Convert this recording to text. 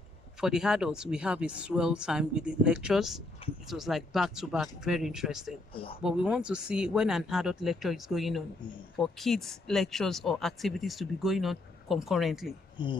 For the adults, we have a swell time with the lectures. It was like back to back, very interesting. But we want to see when an adult lecture is going on, for kids lectures or activities to be going on concurrently.